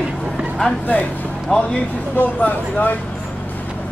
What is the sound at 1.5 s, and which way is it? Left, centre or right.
Speech, centre.